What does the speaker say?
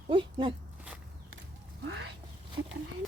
อุ้ยนั่น ว้ายเห็ดอะไร?